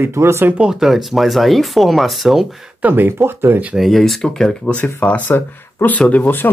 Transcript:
Leituras são importantes, mas a informação também é importante, né? E é isso que eu quero que você faça para o seu devocional.